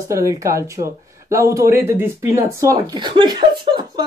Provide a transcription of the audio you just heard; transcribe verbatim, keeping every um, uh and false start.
Storia del calcio. L'autorete di Spinazzola, che come cazzo la fa?